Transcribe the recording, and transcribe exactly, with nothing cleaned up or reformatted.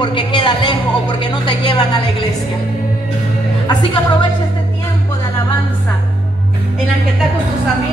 Porque queda lejos o porque no te llevan a la iglesia. Así que aprovecha este tiempo de alabanza en el que estás con tus amigos.